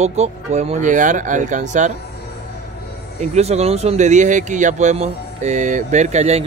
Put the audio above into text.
Poco podemos llegar a alcanzar. Incluso con un zoom de 10x ya podemos ver que allá.